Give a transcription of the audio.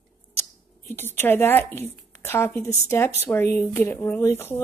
You just try that. You copy the steps where you get it really close.